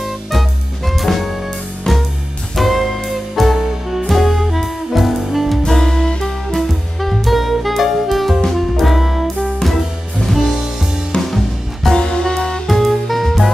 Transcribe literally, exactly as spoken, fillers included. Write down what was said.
(no speech)